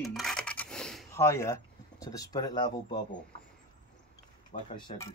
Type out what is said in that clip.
Higher to the spirit level bubble, like I said.